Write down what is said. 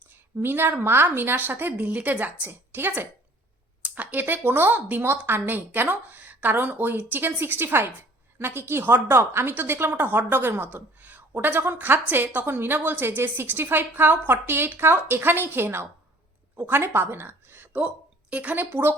মিনার মা মিনার সাথে দিল্লিতে যাচ্ছে, ঠিক আছে? এতে কোনো দ্বিমত আর নেই। কেন? কারণ ওই চিকেন 65 নাকি কি হটডগ, আমি তো দেখলাম ওটা হটডগের মতন। ওটা যখন খাচ্ছে তখন মিনা বলছে যে 65 খাও, 48 খাও, এখানেই খেয়ে নাও, ওখানে পাবে না। তো এখানে পুরো।